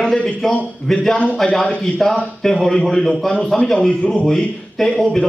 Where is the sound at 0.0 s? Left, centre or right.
Centre.